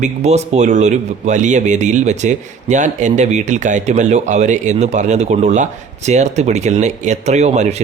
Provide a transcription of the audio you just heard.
Big boss പോലുള്ളൊരു വലിയ വേദിയിൽ വെച്ച് ഞാൻ എന്റെ വീട്ടിൽ കയറ്റുമല്ലോ അവരെ എന്ന് പറഞ്ഞതുകൊണ്ടുള്ള ചേർത്ത് പിടിക്കലിന് എത്രയോ മനുഷ്യർ.